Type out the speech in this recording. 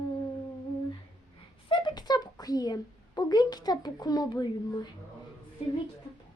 Size bir kitap okuyayım. Bugün kitap okuma bölümü. Size bir kitap.